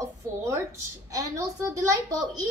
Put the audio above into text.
A forge, and also the light bulb.